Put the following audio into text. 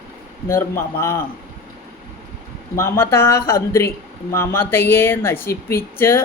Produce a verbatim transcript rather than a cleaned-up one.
നിർമ്മമ. മമതാഹന്ത്രി, മമതയെ നശിപ്പിച്ച്.